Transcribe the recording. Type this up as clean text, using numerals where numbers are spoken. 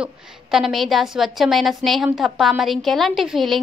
తన మీద స్వచ్ఛమైన స్నేహం తప్ప మరి ఇంకెలాంటి ఫీలింగ్.